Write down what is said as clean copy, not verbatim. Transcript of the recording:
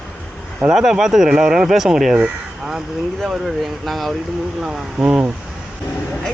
அந்த தாத்தா பார்த்துக்கிறேன், அவரால் பேச முடியாது. இப்போ இங்கே தான் வருவார். நாங்கள் அவர்கிட்ட முறுக்குலாம் வாங்க. ம்.